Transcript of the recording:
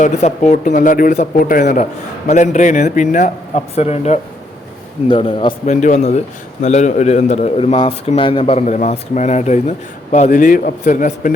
ഒരു സപ്പോർട്ട്, നല്ല അടിപൊളി സപ്പോർട്ടായിരുന്നു കേട്ടോ. നല്ല എൻട്രി തന്നെയായിരുന്നു. പിന്നെ അപ്സരേന്റെ എന്താണ് ഹസ്ബൻഡ് വന്നത് നല്ലൊരു എന്താണ് ഒരു മാസ്ക് മാൻ, ഞാൻ പറഞ്ഞില്ലേ, മാസ്ക് മാനായിട്ടായിരുന്നു. അപ്പോൾ അതിൽ അപ്സരന്റെ ഹസ്ബൻഡ്.